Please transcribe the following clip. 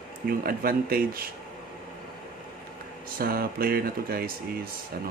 Yung advantage sa player na to guys is ano,